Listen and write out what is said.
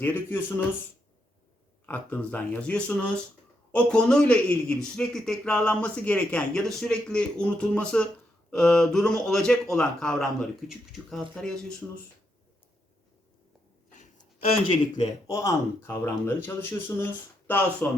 Döküyorsunuz. Aklınızdan yazıyorsunuz. O konuyla ilgili sürekli tekrarlanması gereken ya da sürekli unutulması durumu olacak olan kavramları küçük küçük kağıtlara yazıyorsunuz. Öncelikle o an kavramları çalışıyorsunuz. Daha sonra